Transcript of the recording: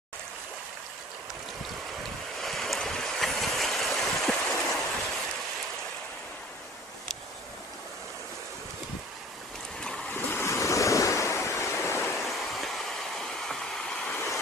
(no speech)